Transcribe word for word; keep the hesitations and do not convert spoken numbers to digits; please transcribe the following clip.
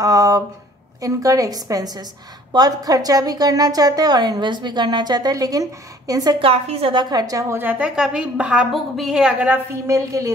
incur expenses. बहुत खर्चा भी करना चाहते हैं और इन्वेस्ट भी करना चाहते हैं, लेकिन इनसे काफ़ी ज़्यादा खर्चा हो जाता है। काफ़ी भावुक भी है अगर आप फीमेल के लिए।